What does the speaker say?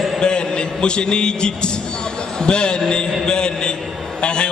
Bẹ́ẹ̀ ni mo ṣe ní Egypt. Bẹ́ẹ̀ ni, bẹ́ẹ̀ ni. Ẹ̀hẹ́n.